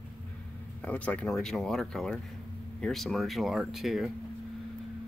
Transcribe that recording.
That looks like an original watercolor. Here's some original art too.